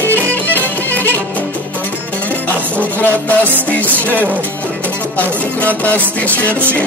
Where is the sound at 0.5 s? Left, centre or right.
Left.